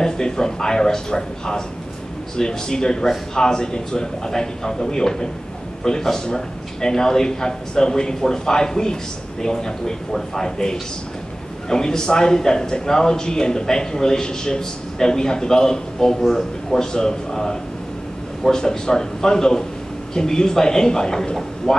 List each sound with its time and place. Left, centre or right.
0.0 s a man's voice: centre